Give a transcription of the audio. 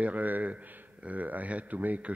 Where I had to make a